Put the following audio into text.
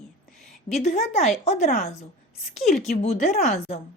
Відгадай одразу, скільки буде разом?